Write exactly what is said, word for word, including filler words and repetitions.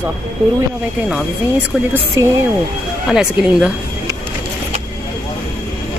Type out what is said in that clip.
Ó, por um e noventa e nove. Venha escolher o seu. Olha essa que linda.